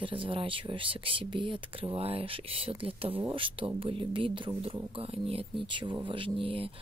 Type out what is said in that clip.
Ты разворачиваешься к себе, открываешь, и все для того, чтобы любить друг друга. Нет ничего важнее.